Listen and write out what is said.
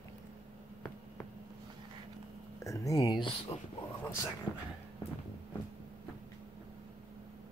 And these, oh, hold on one second.